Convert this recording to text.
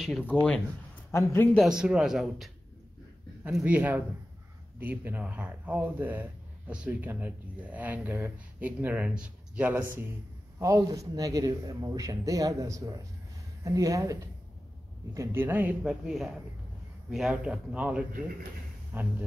She'll go in and bring the asuras out. And we have them deep in our heart. All the asuric energy, the anger, ignorance, jealousy, all this negative emotion, they are the asuras. And you have it. You can deny it, but we have it. We have to acknowledge it and